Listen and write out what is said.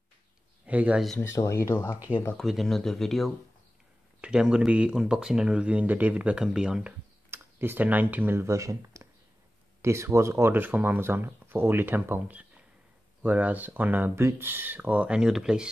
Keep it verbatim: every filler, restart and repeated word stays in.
Hey guys, it's Mister Waheedul Haq here, back with another video. Today I'm going to be unboxing and reviewing the David Beckham Beyond. This is the ninety millimeter version. This was ordered from Amazon for only ten pounds, whereas on a Boots or any other place